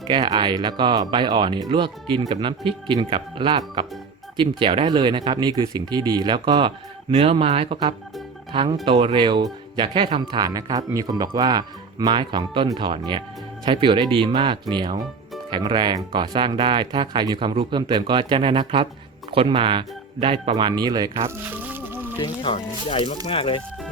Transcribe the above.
แก้ไอแล้วก็ใบอ่อนนี่ลวกกินกับน้ำพริกกินกับลาบกับจิ้มแจ่วได้เลยนะครับ นี่คือสิ่งที่ดีแล้วก็เนื้อไม้ก็ครับ ทั้งโตเร็ว อย่าแค่ทำถ่านนะครับ มีคนบอกว่าไม้ของต้นถ่อนเนี่ยใช้ประโยชน์ได้ดีมากเหนียว แข็งแรงก่อสร้างได้ ถ้าใครมีความรู้เพิ่มเติมก็แจ้งได้นะครับ ค้นมาได้ประมาณนี้เลยครับ เก้งถ่อนใหญ่มากๆเลย